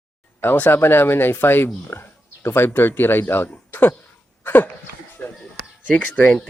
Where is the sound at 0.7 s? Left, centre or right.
Left.